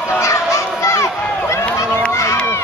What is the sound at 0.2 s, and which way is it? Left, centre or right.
Run, left.